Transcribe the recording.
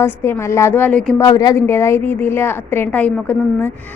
അവസ്ഥയും അല്ലാതെ ആലോചിക്കുമ്പോൾ അവർ അതിന്റേതായ രീതിയിൽ അത്രയും ടൈമൊക്കെ നിന്ന്.